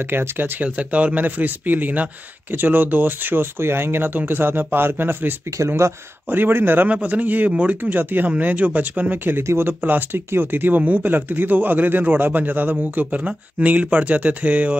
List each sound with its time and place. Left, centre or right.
0.1 s speech: right
0.7 s a man's voice: right
5.8 s speech: right
6.3 s speech: right
6.9 s a man's voice: right
7.9 s a man's voice: right
9.4 s speech: right
9.7 s a man's voice: right
10.8 s a man's voice: right